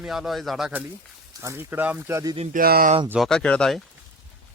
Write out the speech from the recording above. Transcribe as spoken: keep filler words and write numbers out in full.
मी आलो आहे झाडाखाली आणि इकडं आमच्या दिदीन त्या झोका खेळत आहे.